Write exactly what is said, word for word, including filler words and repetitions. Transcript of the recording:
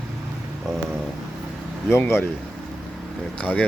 어, 용가리 가게.